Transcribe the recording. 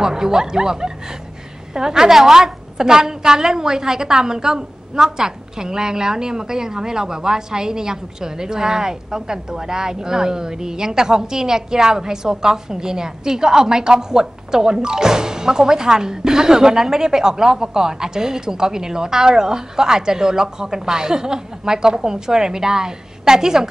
วบยวบยวบ แต่ว่า อ่ะแต่ว่า สนุก การเล่นมวยไทยก็ตามมันก็นอกจากแข็งแรงแล้วเนี่ยมันก็ยังทำให้เราแบบว่าใช้ในยามฉุกเฉินได้ด้วยนะ ใช่ป้องกันตัวได้นิดหน่อย เออดีอย่างแต่ของจีนเนี่ยกีฬาแบบไฮโซกอล์ฟของจีนเนี่ย จริงก็เอาไม้กอล์ฟขวดโจร มันคงไม่ทัน ถ้าเกิดวันนั้นไม่ได้ไปออกรอบมาก่อน อาจจะไม่มีถุงกอล์ฟอยู่ในรถ เอาเหรอ ก็อาจจะโดนล็อกคอกันไป ไม้กอล์ฟก็คงช่วยอะไรไม่ได้ แต่ที่สำ